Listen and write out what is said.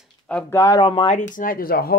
of God Almighty tonight. There's a whole